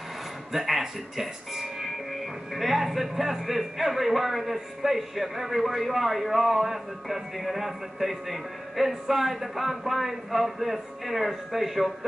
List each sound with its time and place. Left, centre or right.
0.5 s speech: centre